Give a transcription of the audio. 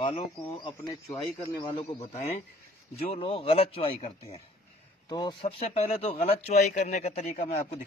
वालों को, अपने चुआई करने वालों को बताएं जो लोग गलत चुआई करते हैं। तो सबसे पहले तो गलत चुआई करने का तरीका मैं आपको।